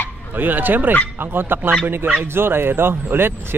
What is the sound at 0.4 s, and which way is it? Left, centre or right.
Speech, right.